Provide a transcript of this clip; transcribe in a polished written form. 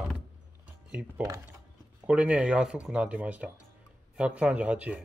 1本。これね、安くなってました。138円。